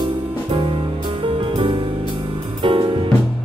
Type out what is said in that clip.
(no speech)